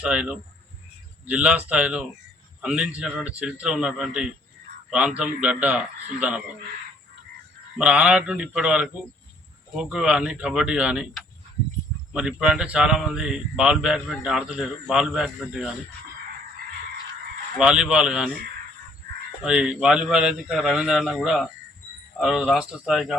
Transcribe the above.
స్థాయిలో, జిల్లా స్థాయిలో అందించినటువంటి చరిత్ర ఉన్నటువంటి ప్రాంతం గడ్డ సుల్తానాబాద్. మరి ఆనాటి నుండి ఇప్పటి వరకు ఖోఖో కానీ, కబడ్డీ కానీ, మరి ఇప్పుడంటే చాలామంది బాల్ బ్యాడ్మింటన్ ఆడతలేరు. బాల్ బ్యాడ్మింటన్ కానీ, వాలీబాల్ కానీ, మరి వాలీబాల్ అయితే ఇక్కడ రవీంద్ర అన్న కూడా ఆ రోజు రాష్ట్ర స్థాయికి.